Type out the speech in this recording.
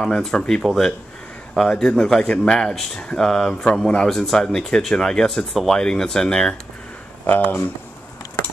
Comments from people that it didn't look like it matched from when I was inside in the kitchen. I guess it's the lighting that's in there.